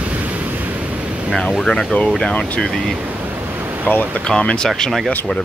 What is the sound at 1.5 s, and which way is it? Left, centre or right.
Speech, centre.